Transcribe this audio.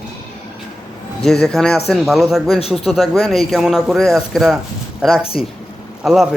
যে যেখানে আছেন ভালো থাকবেন, সুস্থ থাকবেন, এই কামনা করে আজকেরা রাখছি। আল্লাহ হাফেজ।